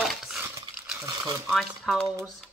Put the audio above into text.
I call them ice poles.